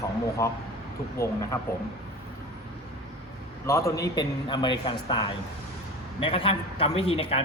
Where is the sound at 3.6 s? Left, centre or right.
Centre.